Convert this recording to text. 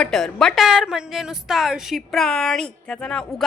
Butter. Butter म्हणजे नुसता आळशी प्राणी, त्याचं नाव उगा.